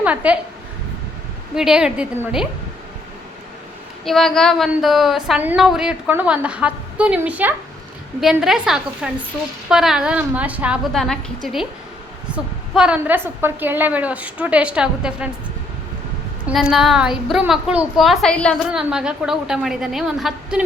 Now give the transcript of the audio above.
ಮತ್ತು ವಿಡಿಯೋ ಹಿಡ್ದಿದ್ದೀನಿ ನೋಡಿ. ಇವಾಗ ಒಂದು ಸಣ್ಣ ಉರಿ ಇಟ್ಕೊಂಡು ಒಂದು 10 ನಿಮಿಷ ಬೆಂದರೆ ಸಾಕು ಫ್ರೆಂಡ್ಸ್. ಸೂಪರ್ ಆದ ನಮ್ಮ ಸಾಬುದಾನ ಖಿಚಡಿ. ಸೂಪರ್ ಅಂದರೆ ಸೂಪರ್, ಕೇಳಲೇಬೇಡ, ಅಷ್ಟು ಟೇಸ್ಟ್ ಆಗುತ್ತೆ ಫ್ರೆಂಡ್ಸ್. ನನ್ನ ಇಬ್ಬರು ಮಕ್ಕಳು ಉಪವಾಸ ಇಲ್ಲ ಅಂದರೂ ನನ್ನ ಮಗ ಕೂಡ ಊಟ ಮಾಡಿದ್ದಾನೆ. ಒಂದು 10 ನಿಮಿಷ.